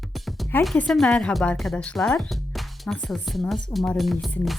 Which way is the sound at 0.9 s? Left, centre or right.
Centre.